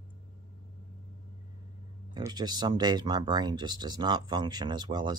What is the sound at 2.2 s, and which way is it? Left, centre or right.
Speech, centre.